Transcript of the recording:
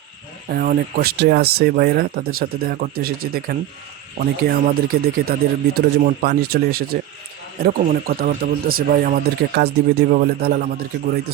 অনেক কষ্টে আছে ভাইরা, তাদের সাথে দেখা করতে এসেছি। দেখেন অনেকে আমাদেরকে দেখে তাদের ভিতরে যেমন পানি চলে এসেছে, এরকম অনেক কথাবার্তা বলতেছে। ভাই আমাদেরকে কাজ দিবে দিবে বলে দালাল আমাদেরকে ঘুরাইতেছে।